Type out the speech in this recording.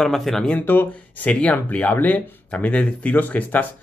Almacenamiento sería ampliable. También de deciros que estas